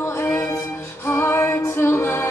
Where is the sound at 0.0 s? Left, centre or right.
Left.